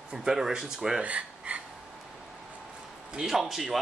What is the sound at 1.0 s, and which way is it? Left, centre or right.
Speech, right.